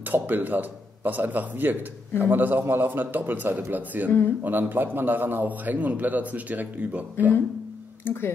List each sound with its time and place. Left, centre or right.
0.1 s speech: right
8.0 s speech: left